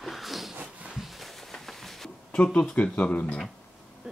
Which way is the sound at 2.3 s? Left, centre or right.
Left.